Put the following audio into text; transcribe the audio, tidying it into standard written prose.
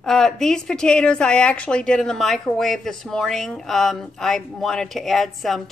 These potatoes I actually did in the microwave this morning. I wanted to add some